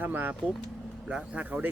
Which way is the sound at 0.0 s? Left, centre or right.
Right.